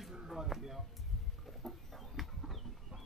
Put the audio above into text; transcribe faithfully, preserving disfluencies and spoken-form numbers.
Mübarek ya.